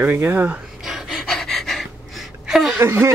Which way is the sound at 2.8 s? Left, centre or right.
Right.